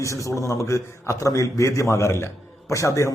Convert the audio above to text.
നമുക്ക് അത്രമേൽ വേദ്യമാകാറില്ല. പക്ഷെ അദ്ദേഹം